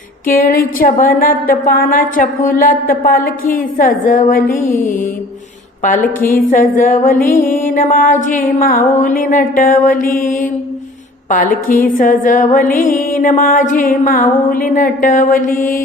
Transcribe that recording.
केळीच्या बनात पानाच्या फुलात पालखी सजवली, पालखी सजवली न माझी माऊली नटवली, पालखी सजवली न माझी माऊली नटवली.